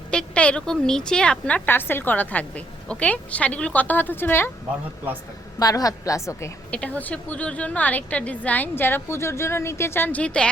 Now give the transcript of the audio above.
প্রত্যেকটা এরকম নিচে আপনার টার্সেল করা থাকবে। ওকে, শাড়িগুলো কত হাত হচ্ছে ভাইয়া? 12 হাত প্লাস থাকবে। 12 হাত প্লাস। ওকে, এটা হচ্ছে পুজোর জন্য আরেকটা ডিজাইন। যারা পুজোর জন্য নিতে চান, যেহেতু